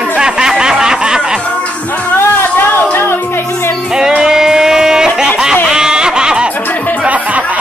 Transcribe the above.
No, you can't do that. Hey.